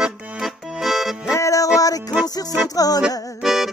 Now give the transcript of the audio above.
Et le roi des cons sur son trône.